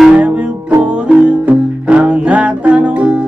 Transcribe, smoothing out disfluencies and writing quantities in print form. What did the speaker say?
I will follow you. あなたの。